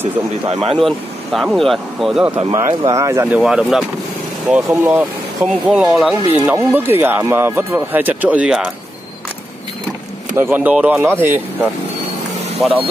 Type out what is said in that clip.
Sử dụng thì thoải mái luôn, 8 người ngồi rất là thoải mái và hai dàn điều hòa độc lập, ngồi không có lo lắng bị nóng bức gì cả mà vất hay chật chội gì cả. Rồi còn đồ đòn nó thì hoạt động.